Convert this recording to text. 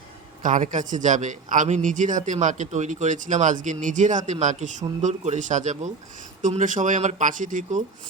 কার কাছে যাবে? আমি নিজের হাতে মাকে তৈরি করেছিলাম, আজকে নিজের হাতে মাকে সুন্দর করে সাজাবো। তোমরা সবাই আমার পাশে থেকো।